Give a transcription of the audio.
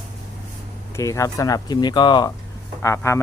โอเคครับสำหรับคลิปนี้ก็ พามา